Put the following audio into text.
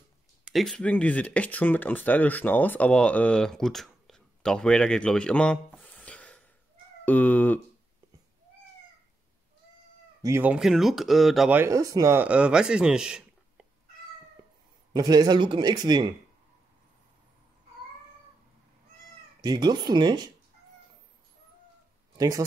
X-Wing, die sieht echt schon mit am stylischsten aus, aber gut. Darth Vader geht, glaube ich, immer. Warum kein Luke dabei ist? Na, weiß ich nicht. Na, vielleicht ist ja Luke im X-Wing. Wie, glaubst du nicht? Denkst du, was?